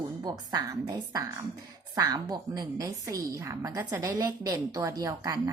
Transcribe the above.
0บวก3ได้3 3บวก1ได้4ค่ะ มันก็จะได้เลขเด่นตัวเดียวกันนะ